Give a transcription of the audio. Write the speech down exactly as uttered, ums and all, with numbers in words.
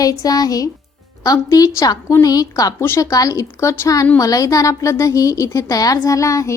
द्यायचं आहे. अगदी चाकूने कापू शकाल इतकं छान मलाईदार आपलं दही इथे तयार झालं आहे.